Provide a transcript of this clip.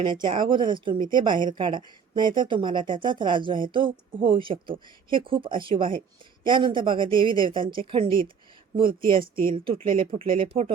येण्याच्या अगोदरच तुम्ही ते बाहेर काढा, नाहीतर तुम्हाला त्याचा त्रास जो आहे तो होऊ शकतो. हे खूप अशुभ आहे. यानंतर बघा, देवी देवतांचे खंडित मूर्ती असतील, तुटलेले फुटलेले फोटो.